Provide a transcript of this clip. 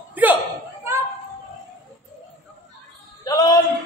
Tiga. Jalan.